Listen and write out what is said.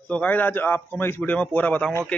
तो गाइस आज आपको मैं इस वीडियो में पूरा बताऊंगा कि